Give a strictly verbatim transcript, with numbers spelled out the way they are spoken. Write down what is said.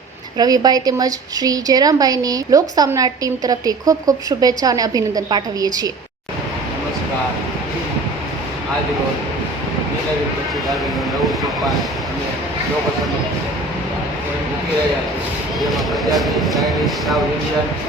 રવિભાઈ તેમજ શ્રી જયરામભાઈને લોકસામના ટીમ તરફથી ખૂબ ખૂબ શુભેચ્છા અને અભિનંદન પાઠવીએ છીએ. નમસ્કાર. આજ રોજ બિનહરીફ કચ્છી ઢાબાનું નવું સોપાન અમે લોકો સમક્ષ મૂકી રહ્યા છીએ, જેમાં પંજાબી, ચાઇનીઝ, સાઉથ ઇન્ડિયન.